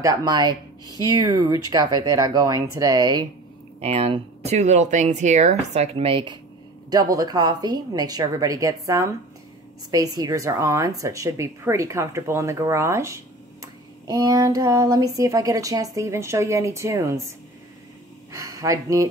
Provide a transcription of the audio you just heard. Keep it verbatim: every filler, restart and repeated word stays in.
Got my huge cafetera going today and two little things here so I can make double the coffee, make sure everybody gets some. Space heaters are on, so it should be pretty comfortable in the garage. And uh, let me see if I get a chance to even show you any tunes. I need.